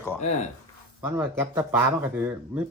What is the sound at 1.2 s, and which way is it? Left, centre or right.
Speech, centre.